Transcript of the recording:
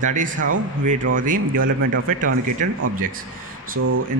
That is how we draw the development of a truncated objects. So in